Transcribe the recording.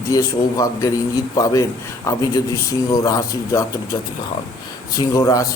দিয়ে সৌভাগ্যের ইঙ্গিত পাবেন আপনি যদি সিংহ রাশির জাতক জাতিকা হন। সিংহ রাশি।